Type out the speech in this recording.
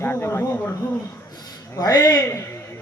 ભાઈ.